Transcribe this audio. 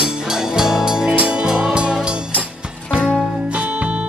I love you more.